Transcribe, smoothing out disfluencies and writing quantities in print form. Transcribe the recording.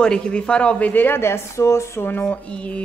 Che vi farò vedere adesso sono i